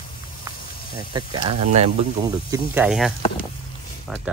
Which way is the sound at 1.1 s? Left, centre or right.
Centre.